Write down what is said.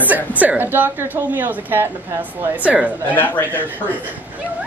Sarah. A doctor told me I was a cat in a past life. Sarah. And that right there is proof.